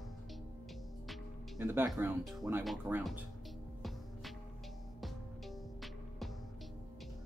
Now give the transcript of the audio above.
In the background when I walk around.